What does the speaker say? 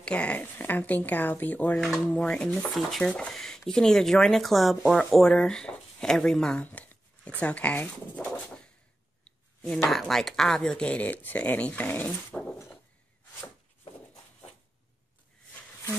I think I'll be ordering more in the future. You can either join the club or order every month. It's okay. You're not like obligated to anything.